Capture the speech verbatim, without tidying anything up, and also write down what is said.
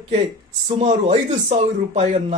ಸುಮಾರು ಐದು ಸಾವಿರ ರೂಪಾಯಿಯನ್ನ.